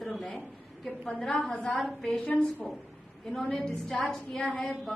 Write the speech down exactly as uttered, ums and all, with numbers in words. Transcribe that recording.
में कि पंद्रह हजार पेशेंट्स को इन्होंने डिस्चार्ज किया है।